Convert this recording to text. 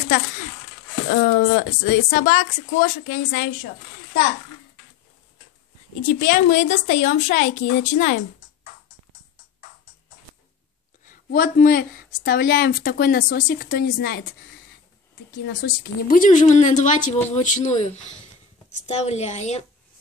Собак, кошек, я не знаю еще. Так. И теперь мы достаем шарики и начинаем. Вот мы вставляем в такой насосик, кто не знает. Такие насосики. Не будем же мы надувать его вручную. Вставляем.